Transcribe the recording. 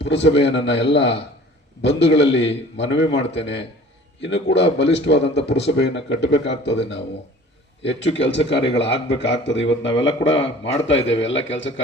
ಪುರಸಭೆಯ ನನ್ನ ಎಲ್ಲ ಬಂಧುಗಳಲ್ಲಿ ಮನವಿ ಮಾಡ್ತೇನೆ. ಇನ್ನೂ ಕೂಡ ಬಲಿಷ್ಠವಾದಂಥ ಪುರಸಭೆಯನ್ನು ಕಟ್ಟಬೇಕಾಗ್ತದೆ. ನಾವು ಹೆಚ್ಚು ಕೆಲಸ ಕಾರ್ಯಗಳಾಗಬೇಕಾಗ್ತದೆ. ಇವತ್ತು ನಾವೆಲ್ಲ ಕೂಡ ಮಾಡ್ತಾ ಇದ್ದೇವೆ ಎಲ್ಲ ಕೆಲಸ.